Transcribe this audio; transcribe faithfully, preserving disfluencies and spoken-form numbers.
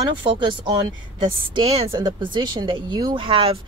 To focus on the stance and the position that you have.